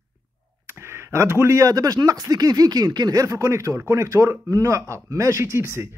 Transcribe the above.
غتقول لي دابا النقص اللي كاين فين كاين؟ كاين غير في ال connecteur. ال connecteur من نوع A ماشي type C.